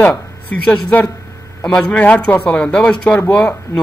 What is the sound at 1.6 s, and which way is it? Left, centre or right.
A man's voice, centre.